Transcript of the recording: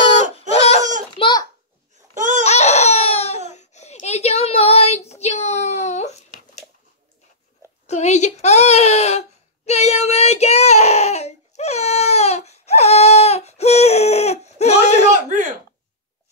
Ma. It's a monster. Monsters aren't real.